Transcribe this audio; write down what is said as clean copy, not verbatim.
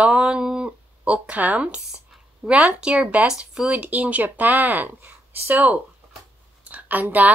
Don Ocamps, rank your best food in Japan. So, ang